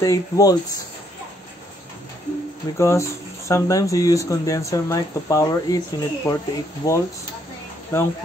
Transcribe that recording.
8 volts, because sometimes you use condenser mic to power it, you need 48 volts. Long.